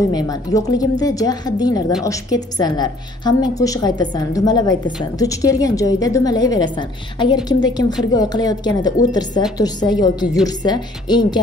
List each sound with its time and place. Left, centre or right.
0.1 s a woman's voice: centre